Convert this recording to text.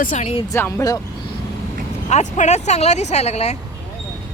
आणि जांभळं. आज फणस चांगला दिसायला लागलाय.